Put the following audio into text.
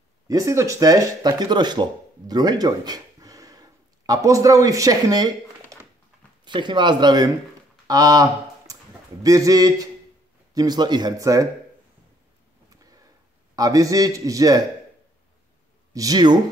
Jestli to čteš, tak ti to došlo. Druhý joke. A pozdravuji všechny, všechny vás zdravím a vyřiď, tím myslel i herce, a vyřiď, že žiju.